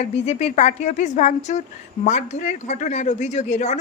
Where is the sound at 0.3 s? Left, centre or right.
Left.